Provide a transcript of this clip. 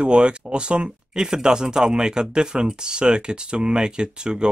It works awesome. If it doesn't, I'll make a different circuit to make it to go.